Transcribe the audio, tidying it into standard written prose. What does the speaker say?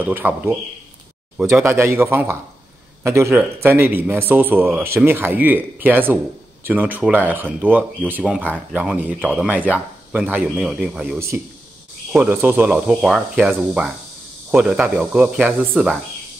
都差不多。我教大家一个方法，那就是在那里面搜索“神秘海域 PS5”，就能出来很多游戏光盘，然后你找到卖家，问他有没有这款游戏，或者搜索“老头环 PS5 版”，或者“大表哥 PS4 版”。